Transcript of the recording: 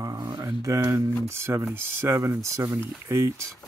And then 77 and 78.